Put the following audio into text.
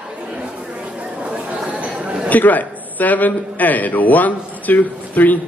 Kick right, 7, 8, 1, 2, 3.